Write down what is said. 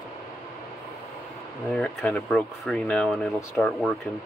There, it kind of broke free now and it'll start working.